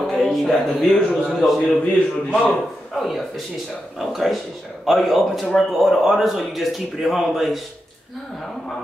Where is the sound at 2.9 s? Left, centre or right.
Centre.